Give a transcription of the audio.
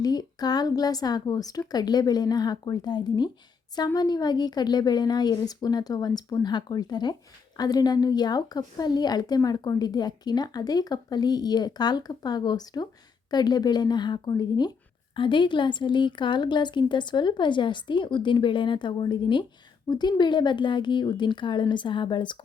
ಇಲ್ಲಿ ಕಾಲು ಗ್ಲಾಸ್ ಆಗುವಷ್ಟು ಕಡಲೆಬೇಳೆನ ಹಾಕ್ಕೊಳ್ತಾ ಇದ್ದೀನಿ. ಸಾಮಾನ್ಯವಾಗಿ ಕಡಲೆಬೇಳೆನ 2 ಸ್ಪೂನ್ ಅಥವಾ 1 ಸ್ಪೂನ್ ಹಾಕ್ಕೊಳ್ತಾರೆ. ಆದರೆ ನಾನು ಯಾವ ಕಪ್ಪಲ್ಲಿ ಅಳತೆ ಮಾಡ್ಕೊಂಡಿದ್ದೆ ಅಕ್ಕಿನ, ಅದೇ ಕಪ್ಪಲ್ಲಿ ಕಾಲು ಕಪ್ ಆಗುವಷ್ಟು ಕಡಲೆಬೇಳೆನ ಹಾಕ್ಕೊಂಡಿದ್ದೀನಿ. ಅದೇ ಗ್ಲಾಸಲ್ಲಿ ಕಾಲು ಗ್ಲಾಸ್ಗಿಂತ ಸ್ವಲ್ಪ ಜಾಸ್ತಿ ಉದ್ದಿನಬೇಳೆನ ತಗೊಂಡಿದ್ದೀನಿ. ಉದ್ದಿನಬೇಳೆ ಬದಲಾಗಿ ಉದ್ದಿನ ಕಾಳನ್ನು ಸಹ ಬಳಸ್ಕೊ.